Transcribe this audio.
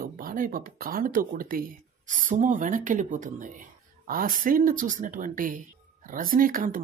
బాలయ్య బాబు కాళ్ళతో కొడితే సుమో వెనక్కి వెళ్ళిపోతుంది. ఆ సీన్ని చూసినటువంటి రజనీకాంత్.